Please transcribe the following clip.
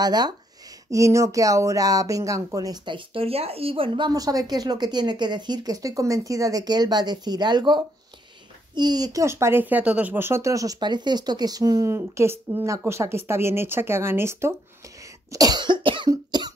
Y no que ahora vengan con esta historia. Y bueno, vamos a ver qué es lo que tiene que decir, que estoy convencida de que él va a decir algo. ¿Y qué os parece a todos vosotros? ¿Os parece esto que es una cosa que está bien hecha, que hagan esto?